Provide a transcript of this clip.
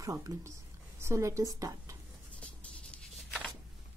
Problems. So let us start.